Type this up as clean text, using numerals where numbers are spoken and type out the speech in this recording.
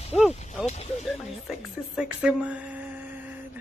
Ooh, I hope you My sexy, sexy man.